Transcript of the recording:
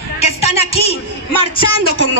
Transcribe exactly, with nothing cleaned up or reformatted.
Que están aquí marchando con nosotros.